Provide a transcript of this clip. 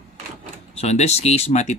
So in this case,